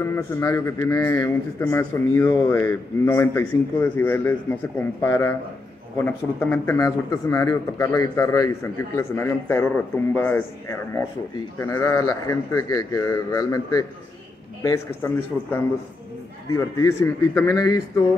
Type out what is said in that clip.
En un escenario que tiene un sistema de sonido de 95 decibeles, no se compara con absolutamente nada. Subirte al escenario, tocar la guitarra y sentir que el escenario entero retumba es hermoso. Y tener a la gente que realmente ves que están disfrutando es divertidísimo. Y también he visto